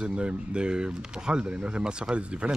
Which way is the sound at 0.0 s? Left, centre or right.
Right.